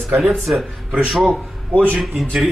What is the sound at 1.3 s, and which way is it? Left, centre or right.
Speech, right.